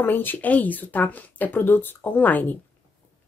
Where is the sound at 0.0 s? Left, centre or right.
Left.